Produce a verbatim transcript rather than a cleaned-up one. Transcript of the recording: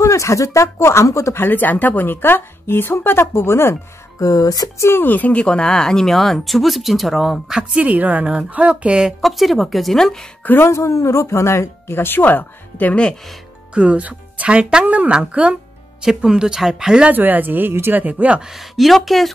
손을 자주 닦고 아무것도 바르지 않다 보니까 이 손바닥 부분은 그 습진이 생기거나 아니면 주부습진처럼 각질이 일어나는 허옇게 껍질이 벗겨지는 그런 손으로 변하기가 쉬워요. 때문에 그 잘 닦는 만큼 제품도 잘 발라줘야지 유지가 되고요. 이렇게.